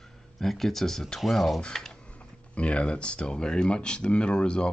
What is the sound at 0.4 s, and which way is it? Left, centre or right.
Speech, centre.